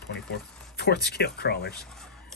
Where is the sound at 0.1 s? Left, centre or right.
Left.